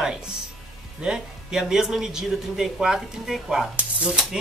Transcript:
Né? Tem a mesma medida, 34 e 34. Eu